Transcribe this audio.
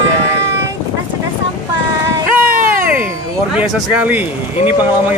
Hai, kita sudah sampai. Hey, luar biasa sekali. Ini pengalaman.